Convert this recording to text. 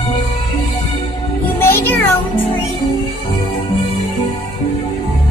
You made your own tree.